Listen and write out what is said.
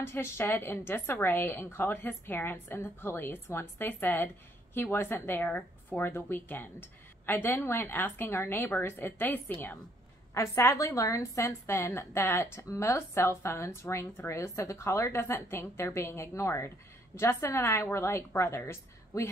His shed in disarray and called his parents and the police once they said he wasn't there for the weekend. I then went asking our neighbors if they see him. I've sadly learned since then that most cell phones ring through, so the caller doesn't think they're being ignored. Justin and I were like brothers. We